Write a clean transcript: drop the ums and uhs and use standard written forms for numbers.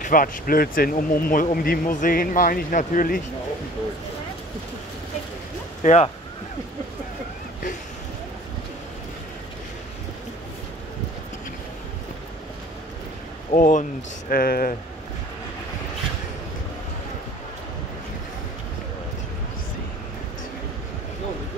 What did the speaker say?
Quatsch, Blödsinn, um die Museen meine ich natürlich. Ja. Und